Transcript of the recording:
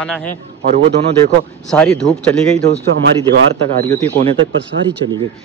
आना है। और वो दोनों देखो सारी धूप चली गई दोस्तों, हमारी दीवार तक आ रही होती कोने तक, पर सारी चली गई।